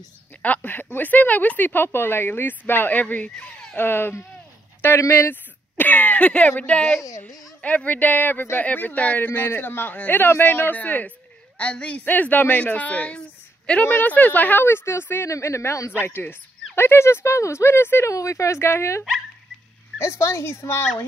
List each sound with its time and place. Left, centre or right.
0.4 s speech: left
3.7 s speech: left
4.8 s speech: left
5.1 s speech: left
15.2 s speech: left
16.0 s speech: left
18.1 s speech: left
20.1 s speech: left